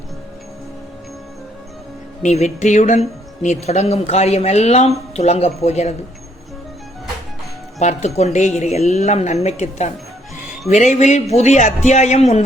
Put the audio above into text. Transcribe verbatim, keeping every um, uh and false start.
நீ வெற்றியுடன் நீ தொடங்கும் காரியமெல்லாம் துலங்கப் போகிறது. பார்த்து கொண்டே இரு, எல்லாம் நன்மைக்குத்தான். விரைவில் புதிய அத்தியாயம் உன்.